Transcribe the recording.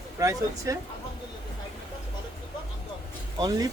Price হচ্ছে only.